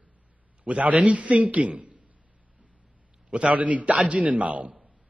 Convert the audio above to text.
Without any thinking, without any 따지는 마음.